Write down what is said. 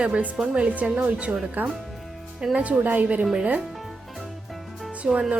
Table spoon വെളിച്ചെണ്ണ ഒഴിച്ചു കൊടുക്കാം. എണ്ണ ചൂടായി വരുമ്പോൾ ചുവന്ന